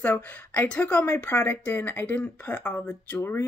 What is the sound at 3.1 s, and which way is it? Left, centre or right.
Speech, left.